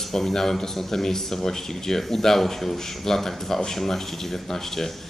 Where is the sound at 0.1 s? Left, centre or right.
Centre.